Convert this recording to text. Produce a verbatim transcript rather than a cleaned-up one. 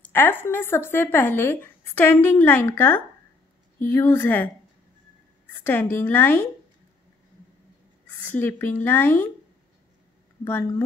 F में सबसे पहले स्टैंडिंग लाइन का यूज है। Standing line, sleeping line, one.